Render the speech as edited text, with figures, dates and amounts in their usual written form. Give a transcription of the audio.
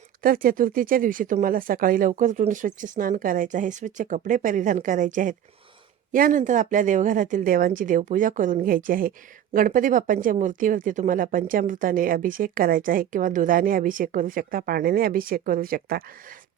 तर चतुर्थीच्या दिवशी तुम्हाला सकाळी लवकर उठून स्वच्छ स्नान करायचं आहे, स्वच्छ कपडे परिधान करायचे आहेत. यानंतर आपल्या देवघरातील देवांची देवपूजा करून घ्यायची आहे. गणपती बाप्पांच्या मूर्तीवरती तुम्हाला पंचामृताने अभिषेक करायचा आहे किंवा दुधाने अभिषेक करू शकता, पाण्याने अभिषेक करू शकता.